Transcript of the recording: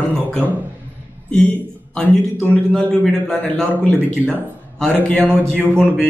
നോക്കാം. ഈ 594 രൂപയുടെ പ്ലാൻ എല്ലാവർക്കും ലഭിക്കില്ല. ആരൊക്കെയാണോ ജിയോ ഫോൺ.